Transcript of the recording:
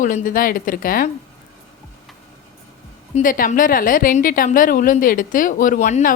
உளுந்து தான் எடுத்திருக்கேன். இந்த டம்ளரால் 2 டம்ளர் உளுந்து எடுத்து ஒரு 1 hour.